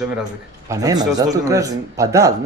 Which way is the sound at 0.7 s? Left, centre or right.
Centre.